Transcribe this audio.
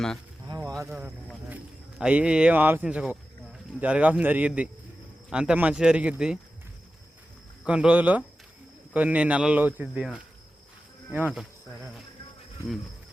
వాతావరణం. అయ్యి ఏం ఆలోచించకు, జరగాల్సింది జరిగిద్ది, అంత మంచి జరిగిద్ది. కొన్ని రోజులు, కొన్ని నెలల్లో వచ్చిద్ది. ఏమంటావు? సరే.